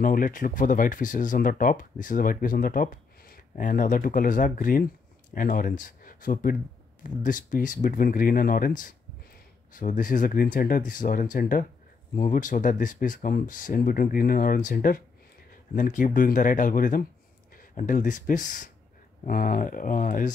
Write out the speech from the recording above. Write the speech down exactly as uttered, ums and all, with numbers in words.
Now let's look for the white pieces on the top. This is the white piece on the top, and the other two colors are green and orange. So put this piece between green and orange. So this is the green center, this is orange center. Move it so that this piece comes in between green and orange center, and then keep doing the right algorithm until this piece uh, uh, is.